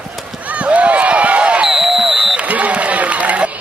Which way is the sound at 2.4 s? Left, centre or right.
Right.